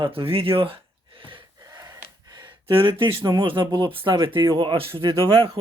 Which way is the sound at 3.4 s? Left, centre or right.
Right.